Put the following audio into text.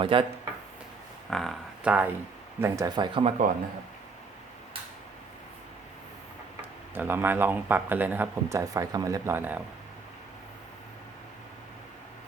อนุญาต จ่ายแหล่งจ่ายไฟเข้ามาก่อนนะครับ เดี๋ยวเรามาลองปรับกันเลยนะครับ ผมจ่ายไฟเข้ามาเรียบร้อยแล้ว